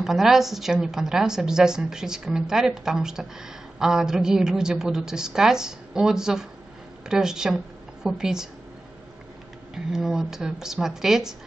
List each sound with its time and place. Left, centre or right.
0.0 s a woman's voice: centre
9.9 s a woman's voice: centre